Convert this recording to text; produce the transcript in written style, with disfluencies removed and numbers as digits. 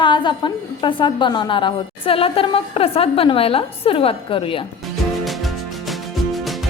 आज आपण प्रसाद बनवणार आहोत. चला तर मग प्रसाद बनवायला सुरुवात करूया.